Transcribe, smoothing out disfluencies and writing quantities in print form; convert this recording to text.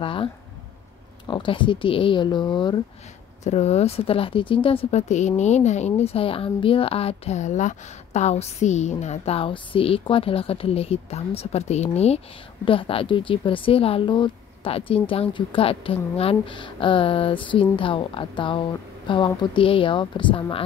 Oke, CDA ya lur. Terus setelah dicincang seperti ini, nah ini saya ambil adalah tausi. Nah, tausi itu adalah kedelai hitam seperti ini. Udah tak cuci bersih, lalu tak cincang juga dengan swindau atau bawang putih ya, bersamaan.